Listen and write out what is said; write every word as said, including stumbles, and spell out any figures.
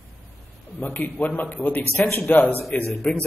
Monkey, what, Monkey, what the extension does is it brings